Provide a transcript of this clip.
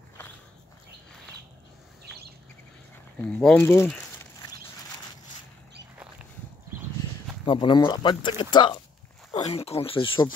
Un bundle. Nos ponemos la parte que está en contra del sol.